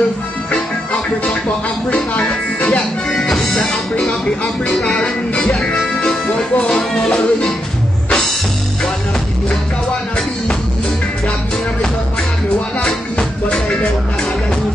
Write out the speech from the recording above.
Africa for Africans, yeah. It's Africa for Africans, yeah. Boy, boy. Wanna be what I wanna be. Yeah, me and my shirt, man, me wanna be. But I don't know.